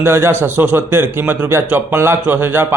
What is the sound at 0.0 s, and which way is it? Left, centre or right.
A man's voice, right.